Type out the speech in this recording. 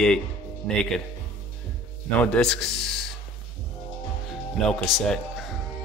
Naked. No discs, no cassette.